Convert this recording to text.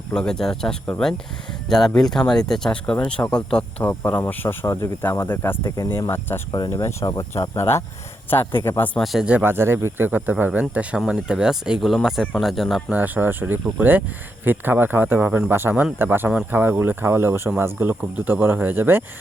লগে যারা চাষ করবেন, যারা বিল খামারিতে চাষ করবেন, সকল তথ্য পরামর্শ সহযোগিতা আমাদের কাছ থেকে নিয়ে মাছ চাষ করে নেবেন। সর্বোচ্চ আপনারা 4 থেকে 5 মাসে যে বাজারে বিক্রি করতে পারবেন। তাই সম্মানিত ব্যাস, এইগুলো মাছের পোনার জন্য আপনারা সরাসরি পুকুরে ফিট খাবার খাওয়াতে পারবেন বাসামান। তা বাসামান খাবারগুলো খাওয়ালে অবশ্য মাছগুলো খুব দ্রুত বড় হয়ে যাবে।